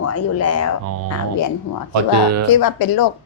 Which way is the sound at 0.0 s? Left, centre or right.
Left.